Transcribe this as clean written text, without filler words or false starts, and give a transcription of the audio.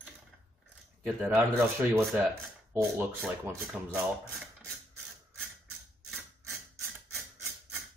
Get that out of there. I'll show you what that bolt looks like once it comes out.